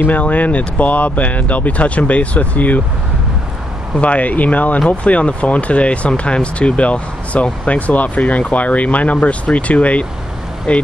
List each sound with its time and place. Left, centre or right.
0.1 s speech: left
4.0 s speech: left
4.7 s speech: left